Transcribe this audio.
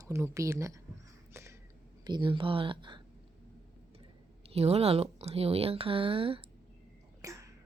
คุณหนูปีนละ ปีนคุณพ่อละ หิวเหรอลูกหิวยังคะ?